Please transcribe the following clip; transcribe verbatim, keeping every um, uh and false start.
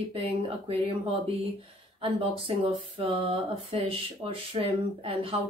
Keeping, aquarium hobby, unboxing of uh, a fish or shrimp and how